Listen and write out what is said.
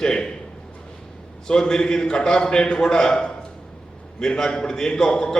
చేయండి. సో మీరు ఇది cut off date కూడా మీరు నాకు ఇప్పుడు దీంట్లో ఒక్కొక్క.